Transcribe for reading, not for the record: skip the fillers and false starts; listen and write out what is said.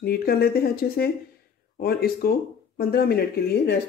NEET कर लेते हैं अच्छे से और इसको 15 मिनट के लिए रेस्ट।